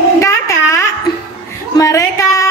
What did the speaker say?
Kakak, mereka.